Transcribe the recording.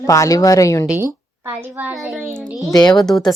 పాలివారయుండి పాలివారయుండి దేవదూత.